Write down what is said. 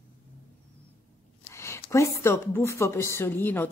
Questo buffo pesciolino